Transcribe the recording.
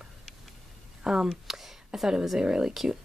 I thought it was a really cute.